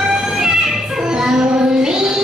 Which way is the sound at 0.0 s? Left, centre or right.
Centre.